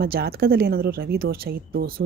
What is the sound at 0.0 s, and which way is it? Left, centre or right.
Speech, right.